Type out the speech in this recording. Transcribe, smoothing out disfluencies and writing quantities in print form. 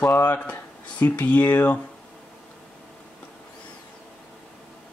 Clocked, CPU.